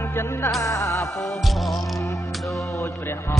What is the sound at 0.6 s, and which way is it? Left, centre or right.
Music, left.